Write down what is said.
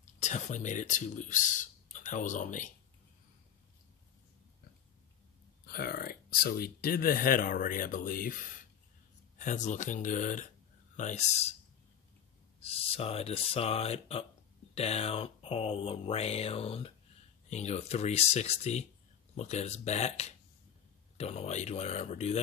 Definitely made it too loose. That was on me. All right, so we did the head already, I believe. Head's looking good. Nice. Side to side, up, down, all around. You can go 360. Look at his back. Don't know why you'd want to ever do that.